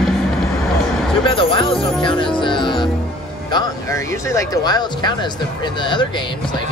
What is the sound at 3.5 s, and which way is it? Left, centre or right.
Speech, centre.